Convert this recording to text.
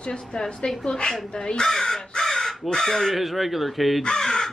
Just stay put and eat and rest. We'll show you his regular cage.